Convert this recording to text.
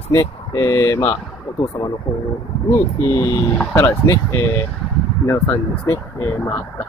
ですね、まあ、お父様の方に、からですね、稲田さんにですね、まあ、あった。